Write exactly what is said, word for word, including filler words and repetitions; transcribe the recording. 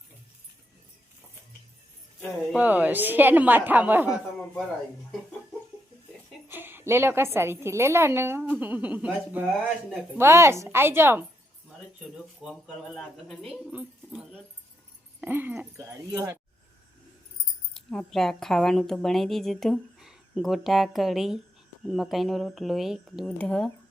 બસ એને માથામાં. માથામાં ભરાયું. લે લો કસારીથી લે લો ને. બસ બસ ને. બસ, આઈ જાઓ. મારો છોરો કોમ કરવા લાગે છે નહીં, મારો કાર્યો. આપણે આ ખાવાનું તો બનાવી દીધું હતું, ગોટા, કઢી, મકાઈનો રોટલો, એક દૂધ.